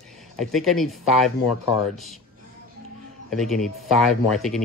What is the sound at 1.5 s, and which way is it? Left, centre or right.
Speech, left.